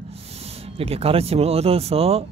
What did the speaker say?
이렇게 가르침을 얻어서.